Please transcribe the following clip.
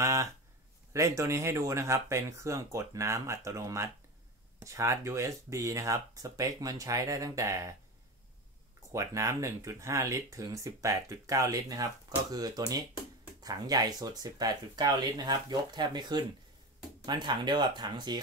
มา เล่นตัวนี้ให้ดูนะครับ เป็นเครื่องกดน้ำอัตโนมัติ ชาร์จ USB นะครับ สเปคมันใช้ได้ตั้งแต่ ขวดน้ำ 1.5 ลิตร ถึง 18.9 ลิตรนะครับ ก็คือตัวนี้ ถังใหญ่สุด 18.9 ลิตรนะครับ ยกแทบไม่ขึ้น มันถังเดียวกับถังสี